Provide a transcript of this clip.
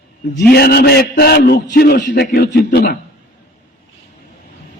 জিয়া নামে একটা লোক ছিল, সেটা কেউ চিনত না।